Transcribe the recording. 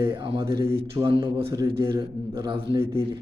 আমাদের এই 54 বছরের যে রাজনীতির।